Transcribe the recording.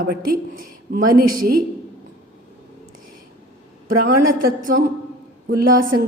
కాబట్టి మనిషి ప్రాణతత్వం ఉల్లాసంగా.